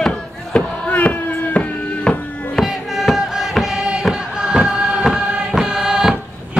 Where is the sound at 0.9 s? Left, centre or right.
Centre.